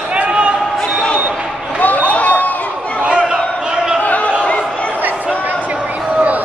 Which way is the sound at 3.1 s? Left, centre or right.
Right.